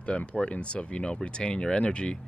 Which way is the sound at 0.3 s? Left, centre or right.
Left.